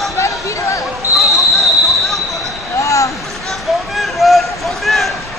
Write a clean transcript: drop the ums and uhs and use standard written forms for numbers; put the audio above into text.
Better beat her up. Go in, Red. Go in.